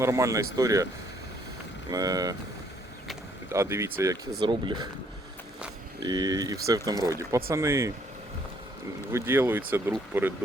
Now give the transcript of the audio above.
Нормальна історія. А дивіться, як я зроблю. І все в тому роді. Пацани виділуються друг перед.